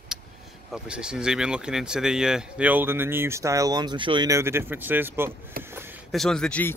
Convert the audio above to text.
Obviously, since you've been looking into the old and the new style ones, I'm sure you know the differences, but this one's the